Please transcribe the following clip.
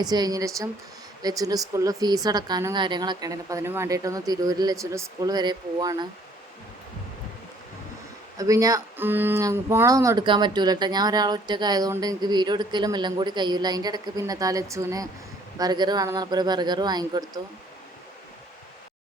കഴിഞ്ഞ ശേഷം ലച്ചുവിന്റെ സ്കൂളിൽ ഫീസ് അടക്കാനും കാര്യങ്ങളൊക്കെ ഉണ്ടായിരുന്നു. അപ്പോൾ അതിന് വേണ്ടിയിട്ടൊന്ന് തിരൂരിൽ ലച്ചുവിന്റെ സ്കൂൾ വരെ പോവാണ്. പിന്നെ പോണതൊന്നും എടുക്കാൻ പറ്റൂല കേട്ടോ. ഞാൻ ഒരാൾ ഒറ്റയ്ക്കായതുകൊണ്ട് എനിക്ക് വീഡിയോ എടുക്കലും എല്ലാം കൂടി കഴിയില്ല. അതിന്റെ ഇടയ്ക്ക് പിന്നെ ലച്ചുവിന് ബർഗർ വേണമെന്ന് പറഞ്ഞപ്പോൾ ഒരു ബർഗർ വാങ്ങിക്കൊടുത്തു.